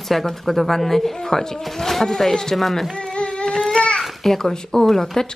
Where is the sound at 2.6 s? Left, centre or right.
Centre.